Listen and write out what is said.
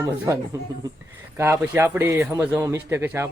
સમજવાનું કા પછી આપણી સમજવામાં મિસ્ટેક હશે.